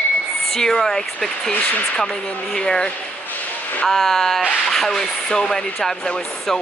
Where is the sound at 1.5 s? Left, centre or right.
Left.